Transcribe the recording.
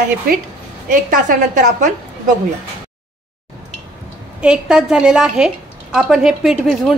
हे पीठ 1 तासानंतर आपण बघूया. 1 तास झालेला आहे. आपण हे पीठ भिजवून.